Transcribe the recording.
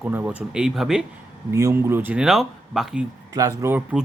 কোনো বচন। এইভাবে নিয়মগুলো জেনে নাও। বাকি ক্লাসগুলো।